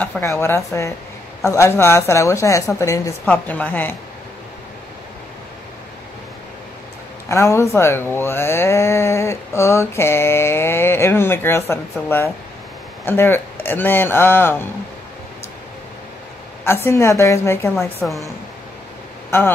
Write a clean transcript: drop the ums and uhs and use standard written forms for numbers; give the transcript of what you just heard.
I forgot what I said. I just know I said I wish I had something and it just popped in my hand. And I was like, what? Okay. And then the girl started to laugh. And then I seen that they was making like some,